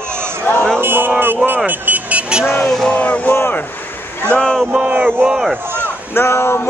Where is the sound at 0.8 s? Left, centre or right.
Right.